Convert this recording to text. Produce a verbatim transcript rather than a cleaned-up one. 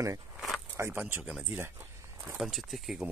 Ay, Pancho, que me tira. El Pancho este es que como